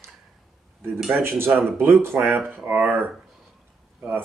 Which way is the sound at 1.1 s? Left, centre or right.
Right.